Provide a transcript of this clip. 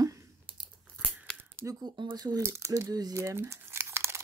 Du coup, on va s'ouvrir le deuxième.